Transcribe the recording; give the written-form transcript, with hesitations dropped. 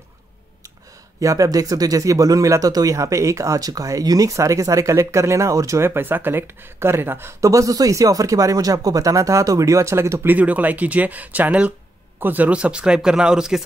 यहाँ पे आप देख सकते हो जैसे ये बलून मिला था तो यहाँ पे एक आ चुका है। यूनिक सारे के सारे कलेक्ट कर लेना और जो है पैसा कलेक्ट कर लेना। तो बस दोस्तों इसी ऑफर के बारे में मुझे आपको बताना था। तो वीडियो अच्छा लगे तो प्लीज़ वीडियो को लाइक कीजिए, चैनल को जरूर सब्सक्राइब करना और उसके